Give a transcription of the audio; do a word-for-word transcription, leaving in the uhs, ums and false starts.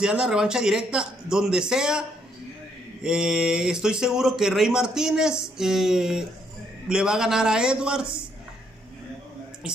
La revancha directa, donde sea. Eh, estoy seguro que Rey Martínez eh, le va a ganar a Edwards.